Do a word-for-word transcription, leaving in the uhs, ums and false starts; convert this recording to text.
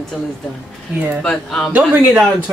Until it's done. Yeah. But um, don't bring it out.